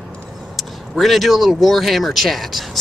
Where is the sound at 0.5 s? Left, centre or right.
Centre.